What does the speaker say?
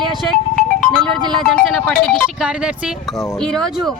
షేక్, నెల్లూరు జిల్లా Janasena party district కార్యదర్శి. ఈరోజు